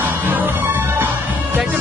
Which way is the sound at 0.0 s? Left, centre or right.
Right.